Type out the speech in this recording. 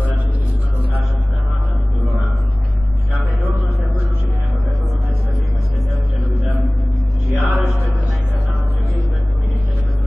Acestui sfânt locaș și asupra noastră tuturora. Și ca pe Domnul Stăpânul și Binefăcătorul te slăvim, îți cântăm, te lăudăm și iarăși pentru înaintea ta mulțumim pentru miluințele pentru.